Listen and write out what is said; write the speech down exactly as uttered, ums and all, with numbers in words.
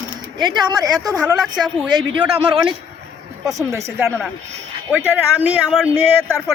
এটা আমার এত ভালো লাগছে আপু, এই ভিডিওটা আমার অনেক পছন্দ হয়েছে, জানো না। ওইটারে আমি আমার মেয়ে তারপর।